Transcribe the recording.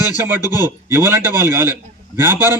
తెలిసిన మట్టుకు ఎవరంటే వాళ్ళు కాలే. వ్యాపారం.